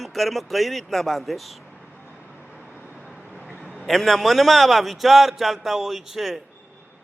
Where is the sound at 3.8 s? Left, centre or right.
Centre.